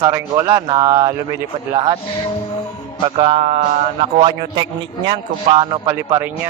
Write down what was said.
Sarenggola na lumilipad lahat. Pagka nakuha nyo technique niyan kung paano paliparin niya.